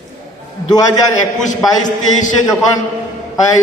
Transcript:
2021, 22, 23-এ যখন।